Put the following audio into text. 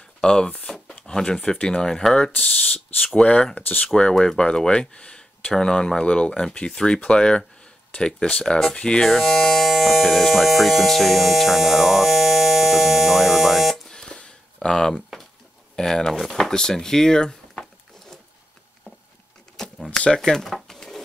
Of 159 hertz, square. It's a square wave, by the way. Turn on my little MP3 player. Take this out of here. Okay, there's my frequency. Let me turn that off so it doesn't annoy everybody. And I'm going to put this in here. 1 second.